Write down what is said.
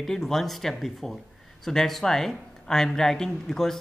One step before. So that's why I am writing, because